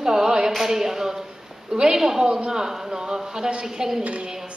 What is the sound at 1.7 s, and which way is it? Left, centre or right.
A woman's voice, right.